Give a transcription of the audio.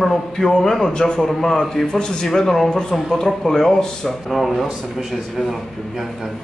Sono più o meno già formati, forse si vedono forse un po' troppo le ossa. No, le ossa invece si vedono più bianche.